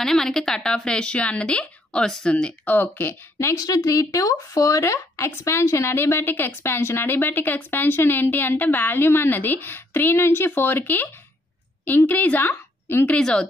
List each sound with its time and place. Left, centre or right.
0.0 s a woman's voice: centre; by 3.5 s left
3.5 s speech: left
12.1 s a woman's voice: left
13.1 s a woman's voice: centre